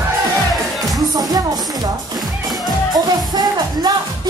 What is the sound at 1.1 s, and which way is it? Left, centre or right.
Music, right.